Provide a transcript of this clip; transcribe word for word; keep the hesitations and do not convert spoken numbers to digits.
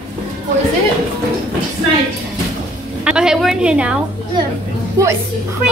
What is it? Snake. Okay, we're in here now. Look. What is